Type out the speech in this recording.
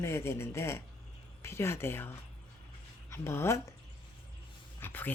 해야 되는데 필요하대요. 한번 아프게.